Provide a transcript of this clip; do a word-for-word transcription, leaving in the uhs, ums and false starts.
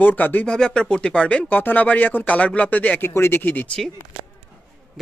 বোরকা দুইভাবে আপনারা পড়তে পারবেন। কথা না বাড়িয়ে এখন কালারগুলো আপনাদের এক এক করে দেখিয়ে দিচ্ছি।